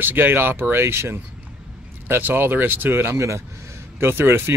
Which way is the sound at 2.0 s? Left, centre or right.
Right.